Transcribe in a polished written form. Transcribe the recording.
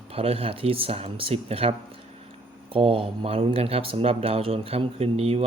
พฤหัสที่ 30 นะครับ ก็มาลุ้นกันครับสำหรับดาวโจนส์ค่ำคืนนี้